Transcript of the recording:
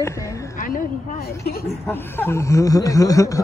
I know he hot.